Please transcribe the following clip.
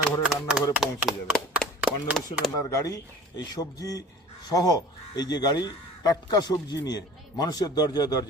ঘরে রান্নাঘরে পৌঁছে যাবে। পাণ্ডবেশ্বরের গাড়ি এই সবজি সহ, এই যে গাড়ি টাটকা সবজি নিয়ে মানুষের দরজায় দরজায়।